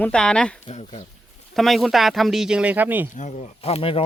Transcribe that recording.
คุณตานะ ครับ ทำไมคุณตาทำดีจังเลยครับนี่ แล้วก็ถ้าไม่รอ